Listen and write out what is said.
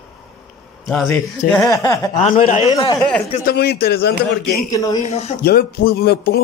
Ah, sí. Sí. Ah, no era él. Es que está muy interesante porque que no vino. Yo me pongo.